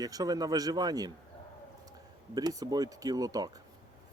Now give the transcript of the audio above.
Якщо ви на виживанні, беріть з собою такий лоток.